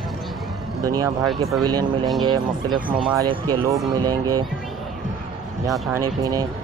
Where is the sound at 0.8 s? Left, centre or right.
Centre.